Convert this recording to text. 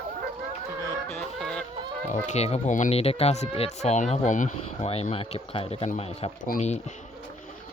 โอเคครับผมวันนี้ได้ 91 ฟองครับผมไว้มาเก็บไข่ด้วยกันใหม่ครับพรุ่งนี้